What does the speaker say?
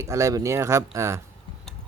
อะไรแบบนี้ครับ